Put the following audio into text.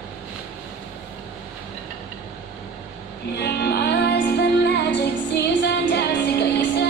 My life's been magic, seems fantastic. I used to.